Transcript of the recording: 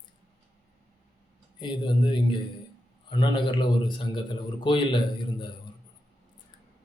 இது வந்து இங்கே அண்ணா நகரில் ஒரு சங்கத்தில் ஒரு கோயிலில் இருந்த ஒரு.